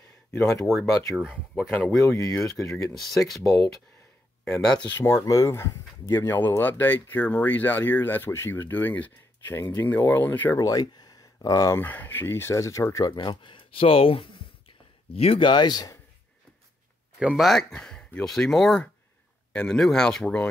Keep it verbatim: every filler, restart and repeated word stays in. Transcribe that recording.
You don't have to worry about your what kind of wheel you use because you're getting six bolt, and that's a smart move. Giving y'all a little update. Kira Marie's out here. That's what she was doing, is changing the oil in the Chevrolet. Um, she says it's her truck now. So you guys come back. You'll see more. And the new house we're going.